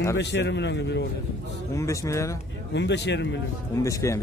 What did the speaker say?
15,5 millionga berib yuboramiz. 15 million? 15,5 million. 15 ga ham.